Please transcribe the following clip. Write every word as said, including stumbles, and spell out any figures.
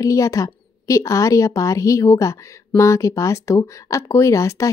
लिया था कि आर या पार ही होगा। माँ के पास तो अब कोई रास्ता।